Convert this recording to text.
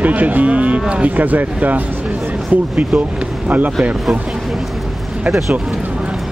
Specie di casetta, pulpito all'aperto. Adesso.